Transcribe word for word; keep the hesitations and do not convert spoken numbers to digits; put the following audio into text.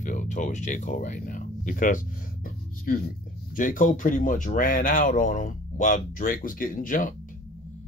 Feel towards J. Cole right now. Because, excuse me, J. Cole pretty much ran out on him while Drake was getting jumped.